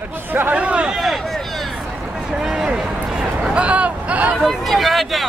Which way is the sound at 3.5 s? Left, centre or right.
Right.